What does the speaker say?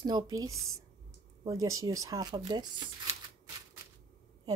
Snow peas. We'll just use half of this. And